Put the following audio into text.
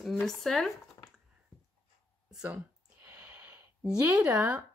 Müssen. So. Jeder.